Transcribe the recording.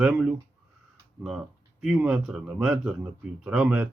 Землю на пів метра, на метр, на 1,5 метра.